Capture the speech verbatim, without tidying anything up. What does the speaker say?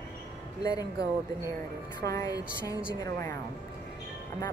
letting go of the narrative. Try changing it around. I'm not